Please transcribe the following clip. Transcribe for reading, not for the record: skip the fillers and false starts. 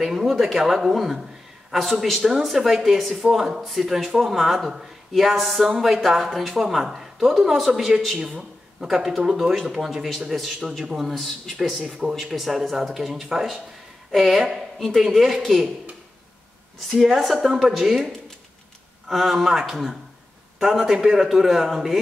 E muda aquela guna, a substância vai ter se transformado e a ação vai estar transformada. Todo o nosso objetivo, no capítulo 2, do ponto de vista desse estudo de gunas específico ou especializado que a gente faz, é entender que se essa tampa de a máquina está na temperatura